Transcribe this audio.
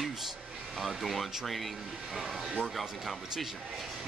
Use during training, workouts, and competition.